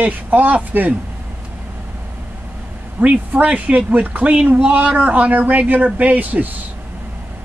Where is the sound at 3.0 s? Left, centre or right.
Right.